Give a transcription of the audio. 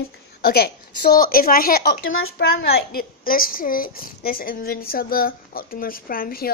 Okay, so if I had Optimus Prime, like let's say there's invincible Optimus Prime here.